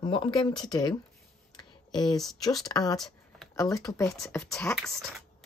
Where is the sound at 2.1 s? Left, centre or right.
Centre.